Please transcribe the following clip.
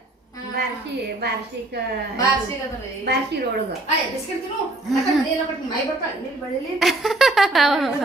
ಬಾರ್ಶಿ ಬಾರ್ಶಿಕ. ಬಾರ್ಶಿಗ್ ಅದ್ರಿ. ಬಾರ್ಶಿ ರೋಡ್ಗ. ಆಯ್, ಬಿಸ್ಕೆಟ್ ತಿನ್ನು. ಮೈ ಬರ್ತಾಳೆ ಇಲ್ಲಿ ಬಳಿಲಿ.